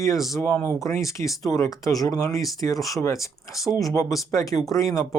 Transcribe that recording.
З вами український історик та журналіст Ярошевець. Служба безпеки України.